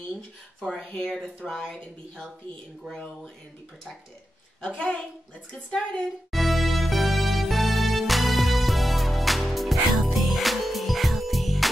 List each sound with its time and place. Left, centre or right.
0.6 s speech: centre
4.6 s a woman's voice: centre
6.3 s music: centre